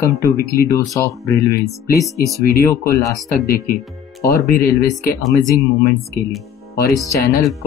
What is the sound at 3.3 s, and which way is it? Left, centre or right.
Speech, left.